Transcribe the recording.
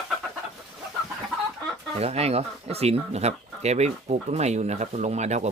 ไหนก็ไอ้เหรอไอ้สินนะครับ แกไปปลูกต้นไม้อยู่นะครับเพิ่นลงมาเดาก็